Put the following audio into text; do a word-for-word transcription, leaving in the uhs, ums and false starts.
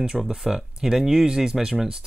Of the foot. He then used these measurements.